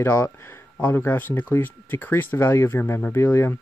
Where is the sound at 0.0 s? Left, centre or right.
Left.